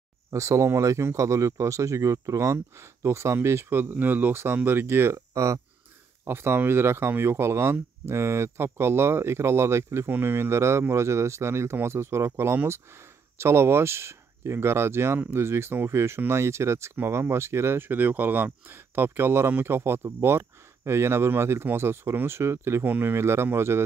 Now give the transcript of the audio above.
Assalomu alaykum, qadrli yurtdoshlar, shu ko'rib turgan 95 P 091 GA avtomobil raqami yo'qolgan. Topganlar ekranlardagi telefon nomerlariga murojaat etishlarini iltimos etib so'rab qolamiz. Chalavosh, keyin Garajiyan, O'zbekiston Ufa shundan hech yerga chiqmagan, boshqa yerga shu yerda yo'qolgan. Topganlarga mukofoti bor. Yana bir marta iltimos etib so'raymiz, shu telefon nomerlariga murojaat.